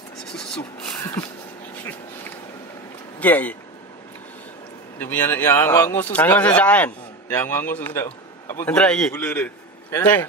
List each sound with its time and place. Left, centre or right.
0.3 s speech: centre
3.2 s speech: centre
4.9 s a man's voice: centre